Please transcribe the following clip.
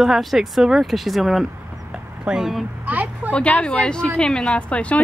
You'll have to take silver because she's the only one playing. Only one. I put Well, Gabby was. She came in last place. She only